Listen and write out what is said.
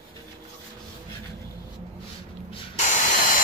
(no speech)